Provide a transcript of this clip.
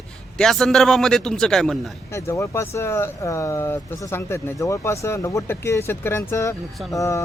त्या संदर्भामध्ये तुमचं काय म्हणणं आहे? नाही, जवळपास तसं सांगता येत नाही. जवळपास 90% शेतकऱ्यांचं.